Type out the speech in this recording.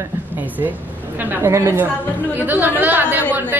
Nice. എങ്ങനെയുണ്ട്? ഇതും നമ്മള് അതേപോലത്തെ.